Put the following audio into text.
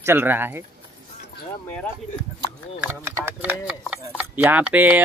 चल रहा है। मेरा भी हम काट रहे हैं। यहाँ पे।